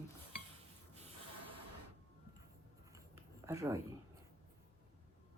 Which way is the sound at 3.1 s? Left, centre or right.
Centre.